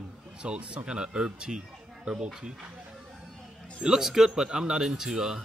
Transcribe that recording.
So some kind of herb tea, herbal tea. It looks good, but I'm not into.